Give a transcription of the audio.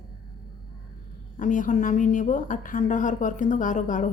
আমি এখন নামিয়ে নেব। আর ঠান্ডা হওয়ার পর কিন্তু আরও গাঢ়।